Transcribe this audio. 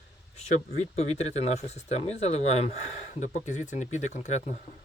Щоб відповітрити нашу систему. І заливаємо, допоки звідси не піде конкретно.